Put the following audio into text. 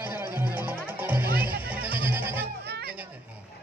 Jalan, jalan, jalan.